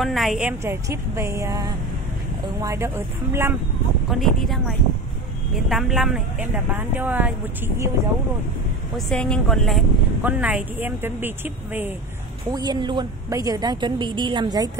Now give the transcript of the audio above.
Con này em sẽ ship về ở ngoài đó, ở 85. Con đi ra ngoài biển 85 này, em đã bán cho một chị yêu dấu rồi. Mua xe nhanh còn lẹ. Con này thì em chuẩn bị ship về Phú Yên luôn. Bây giờ đang chuẩn bị đi làm giấy tờ.